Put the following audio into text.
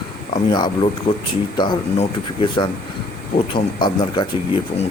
আমি আপলোড করছি তার নোটিফিকেশান প্রথম আপনার কাছে গিয়ে পৌঁছে।